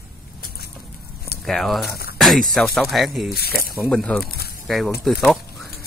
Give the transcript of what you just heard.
Cạo sau 6 tháng thì vẫn bình thường, cây vẫn tươi tốt.